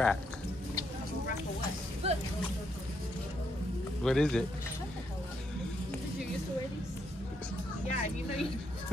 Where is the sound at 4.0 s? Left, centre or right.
Centre.